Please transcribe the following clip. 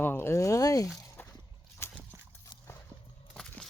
น้องเอ้ย